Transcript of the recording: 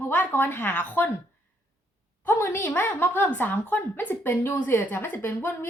มื้อวานก่อนห้าคน พอมื้อนี้มาเพิ่มสามคน มันสิเป็นอยู่จั่งซี้ล่ะจ้ะ มันสิเป็นวนเวียน